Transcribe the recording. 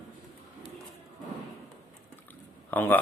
அவங்க.